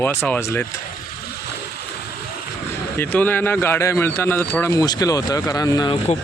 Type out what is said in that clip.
6:15 वाजलेत. इथून आहे ना गाड्या मिळताना थोडं मुश्किल होतं, कारण खूप.